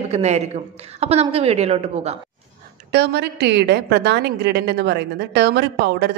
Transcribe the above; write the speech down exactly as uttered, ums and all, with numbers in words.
ലഭിക്കുന്നതായിരിക്കും. അപ്പോൾ നമുക്ക് വീഡിയോയിലോട്ട് പോകാം. ടേമറിക് ടീയുടെ പ്രധാന ഇൻഗ്രീഡിയൻ്റ് എന്ന് പറയുന്നത് ടേമറിക് പൗഡർ.